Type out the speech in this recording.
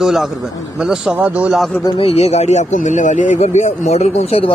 2 लाख रुपए, मतलब 2.25 लाख रुपए में ये गाड़ी आपको मिलने वाली है। एक बार भैया मॉडल कौन सा है?